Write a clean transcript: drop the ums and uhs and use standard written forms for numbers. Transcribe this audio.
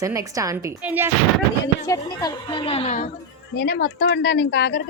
Next aunty. ఏం చేస్తారు? చట్నీ కలుపుతున్నాను. నేనే మొత్తం వండాను, ఇంకా ఆఖరికి.